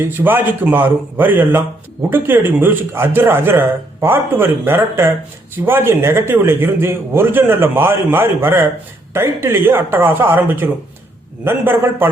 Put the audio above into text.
சிவாஜிக்கு மாறும் வரி எல்லாம். உடுக்கையடி மியூசிக் அதிர அதிர பாட்டு வரி மிரட்ட சிவாஜி நெகட்டிவ்ல இருந்து ஒரிஜினல்ல மாறி மாறி வர டைட்டிலேயே அட்டகாசம் ஆரம்பிச்சிடும். நண்பர்கள் பல.